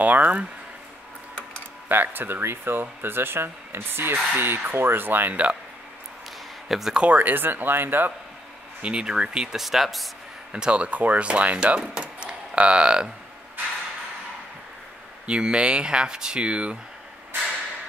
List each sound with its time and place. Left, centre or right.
0.0 s speech: right
1.9 s speech: right
5.3 s speech: right
6.7 s speech: centre
7.0 s speech: right
8.8 s speech: centre
9.6 s speech: centre
10.5 s speech: right
12.0 s a sound: right
15.2 s speech: centre